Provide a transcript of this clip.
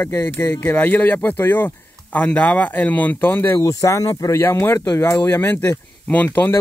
Que ahí le había puesto yo, andaba el montón de gusanos, pero ya muertos, obviamente, montón de